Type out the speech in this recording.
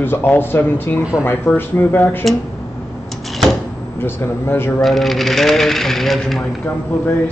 Use all 17 for my first move action. I'm just going to measure right over to there from the edge of my Gunpla base.